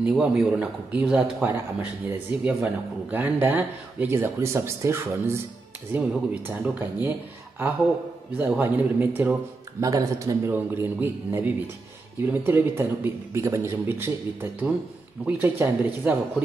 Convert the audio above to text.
Ni wa muyoboro nakubwiye uzatwara amashanyarazi uyavana ku ruganda uyageza kuri substations ziri mu bihugu bitandukanye, aho bizaba bihwanye n'ibirometero 372. Ibirometero 5 bigabanyije mu bice bitatu. Nuko igice cya mbere kizava kuri.